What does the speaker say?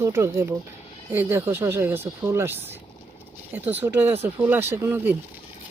ছোট কেবল। এই দেখো শশা গাছে ফুল আসছে। এত ছোট গাছে ফুল আসে কোনো দিন?